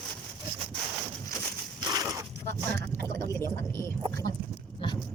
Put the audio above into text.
ก็นะคะอันนี้ก็เป็นตัวที่เดียวที่